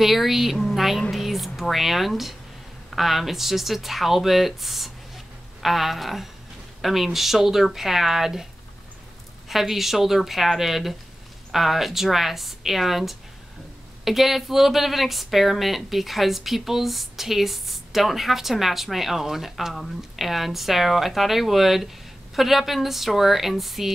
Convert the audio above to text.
Very 90s brand. It's just a Talbots, I mean, shoulder pad, heavy shoulder padded dress. And again, it's a little bit of an experiment because people's tastes don't have to match my own. And so I thought I would put it up in the store and see.